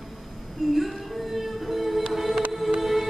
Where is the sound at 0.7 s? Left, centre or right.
Centre.